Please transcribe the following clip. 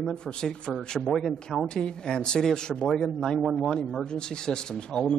For Sheboygan County and City of Sheboygan 911 Emergency Systems. Alderman